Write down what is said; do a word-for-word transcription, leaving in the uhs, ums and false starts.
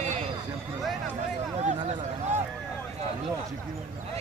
Pero siempre la mayoría de finales la gana Salió Chiqui.